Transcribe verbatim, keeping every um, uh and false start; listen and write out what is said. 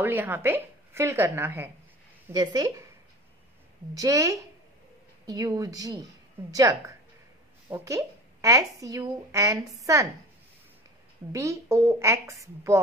यहाँ पे फिल करना है। जैसे J U G jug, okay, S U N sun, B O X box.